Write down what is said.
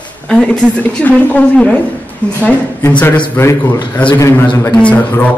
And it is actually very cold here, right? Inside? Inside is very cold, as you can imagine, like it's a rock.